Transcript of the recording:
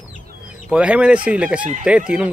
Pues déjeme decirle que si usted tiene un